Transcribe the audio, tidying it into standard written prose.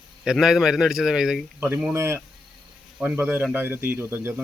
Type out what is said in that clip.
എന്നാ ഇത് മരുന്നടിച്ചത് കൈതയ്ക്ക്? 13/9/2025.